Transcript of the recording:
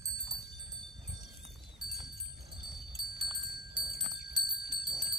(no speech)